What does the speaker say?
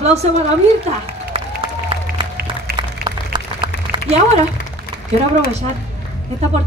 Aplauso para Mirta. Y ahora quiero aprovechar esta oportunidad.